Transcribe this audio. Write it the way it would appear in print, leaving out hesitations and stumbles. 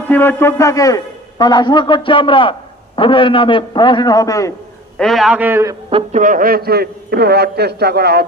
চলতে থাকে তাহলে আশঙ্কা করছি আমরা ভোটের নামে প্রহসন হবে। এই আগে হয়েছে, এভাবে হওয়ার চেষ্টা করা হবে।